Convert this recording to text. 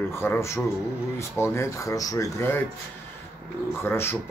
Хорошо исполняет, хорошо играет, хорошо.